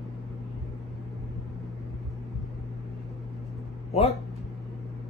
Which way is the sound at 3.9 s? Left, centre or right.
Centre.